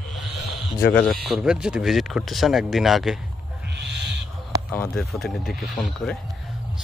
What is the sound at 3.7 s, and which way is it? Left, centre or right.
Owl, right.